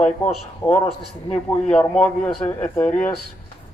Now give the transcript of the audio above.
Ευρωπαϊκός όρος τη στιγμή που οι αρμόδιες εταιρείες.